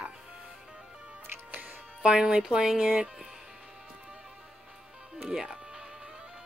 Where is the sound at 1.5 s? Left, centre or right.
Right.